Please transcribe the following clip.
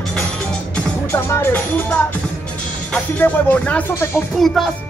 Puta madre, puta. Así de huevonazo te computas.